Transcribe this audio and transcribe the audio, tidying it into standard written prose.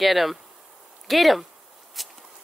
Get him. Get him.